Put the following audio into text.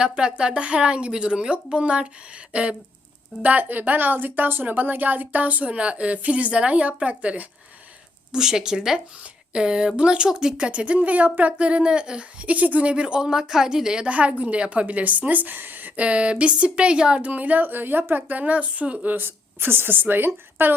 Yapraklarda herhangi bir durum yok. Bunlar ben aldıktan sonra, bana geldikten sonra filizlenen yaprakları bu şekilde. Buna çok dikkat edin ve yapraklarını 2 güne bir olmak kaydıyla ya da her günde yapabilirsiniz. Bir sprey yardımıyla yapraklarına su fısfıslayın. Ben